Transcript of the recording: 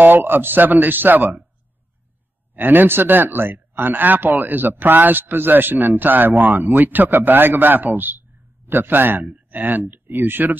Of 77. And incidentally, an apple is a prized possession in Taiwan. We took a bag of apples to Fan, and you should have